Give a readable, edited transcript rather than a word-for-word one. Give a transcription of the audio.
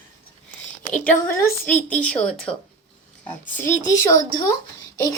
এটা হলো স্মৃতিসৌধ। স্মৃতিসৌধ।